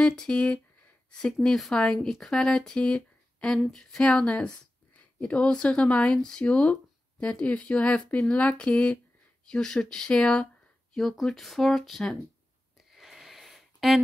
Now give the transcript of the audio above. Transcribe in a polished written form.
Signifying equality and fairness. It also reminds you that if you have been lucky, you should share your good fortune. And